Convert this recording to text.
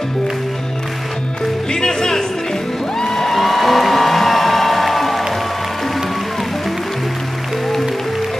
Lina Sastri.